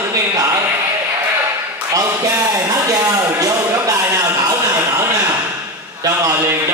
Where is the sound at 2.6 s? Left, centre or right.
Right.